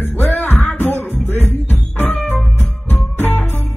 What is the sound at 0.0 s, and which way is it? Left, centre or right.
Music, left.